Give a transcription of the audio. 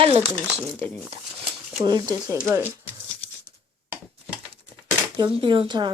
잘라주시면 됩니다. 골드색을 연필은 잘.